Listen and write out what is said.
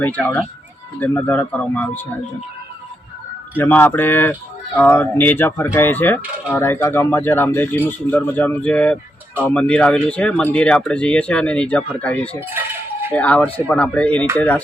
ચાવડા તેમના દ્વારા કરવામાં આવ્યું છે આયોજન, જેમાં આપણે નેજા ફરકાઈએ છે. રાયકા ગામમાં જે રામદેવજીનું સુંદર મજાનું જે મંદિર આવેલું છે, મંદિરે આપણે જઈએ છીએ અને નેજા ફરકાવીએ છીએ. એ આ વર્ષે પણ આપણે એ રીતે જ આ.